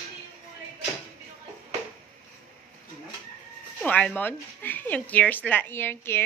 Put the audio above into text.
Yung almond? Yung Kiehl's.